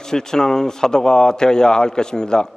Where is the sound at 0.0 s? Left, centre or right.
Centre.